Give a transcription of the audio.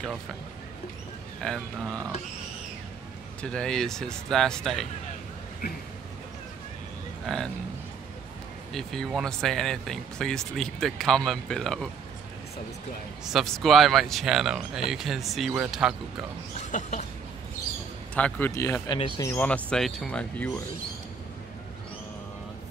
Girlfriend. And today is his last day. And if you want to say anything, please leave the comment below. Subscribe. Subscribe my channel and you can see where Taku goes. Taku, do you have anything you want to say to my viewers?